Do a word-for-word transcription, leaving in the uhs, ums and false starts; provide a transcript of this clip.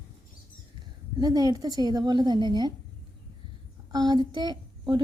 ഇത് നേരത്തെ ചെയ്ത പോലെ തന്നെ ഞാൻ ആദ്യത്തെ ഒരു.